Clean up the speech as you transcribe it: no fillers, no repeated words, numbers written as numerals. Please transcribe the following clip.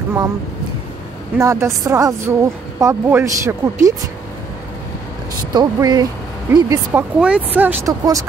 Мам, надо сразу побольше купить, чтобы не беспокоиться, что кошка.